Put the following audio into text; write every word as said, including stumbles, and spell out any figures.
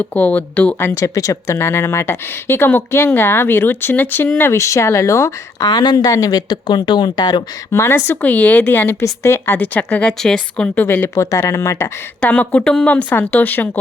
వదులుకోవద్దు అని చెప్పి చెప్తున్నాను అనమాట. ఇక ముఖ్యంగా వీరు చిన్న చిన్న విషయాలలో ఆనందాన్ని వెతుక్కుంటూ ఉంటారు. మనసుకు ఏది అనిపిస్తే అది చక్కగా చేసుకుంటూ వెళ్ళిపోతారనమాట. తమ కుటుంబం సంతోషం.